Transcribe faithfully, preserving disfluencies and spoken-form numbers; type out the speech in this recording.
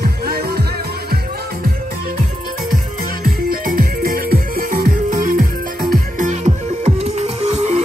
(no speech)